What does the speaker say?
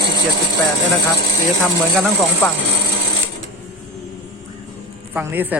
17 18เนี่ยนะครับจะทำเหมือนกันทั้งสองฝั่ง ฝั่งนี้เสร็จ